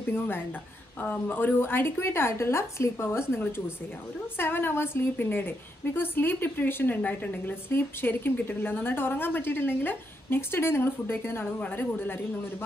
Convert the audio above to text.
സ്ലീപ്പിങ്ങും വേണ്ട. ഒരു അഡിക്വേറ്റ് ആയിട്ടുള്ള സ്ലീപ്പ് അവേഴ്സ് നിങ്ങൾ ചൂസ് ചെയ്യുക. ഒരു 7 hours sleep in a day. Because sleep deprivation ഉണ്ടായിട്ടുണ്ടെങ്കിൽ, സ്ലീപ്പ് ശരിക്കും കിട്ടിയിട്ടില്ല, നന്നായിട്ട് ഉറങ്ങാൻ പറ്റിയിട്ടില്ലെങ്കിൽ നെക്സ്റ്റ് ഡേ നിങ്ങൾ ഫുഡ് കഴിക്കുന്നതിന് അളവ് വളരെ കൂടുതലായിരിക്കും. നിങ്ങൾ ഒരുപാട്